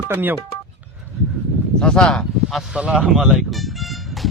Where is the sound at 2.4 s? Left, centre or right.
Centre.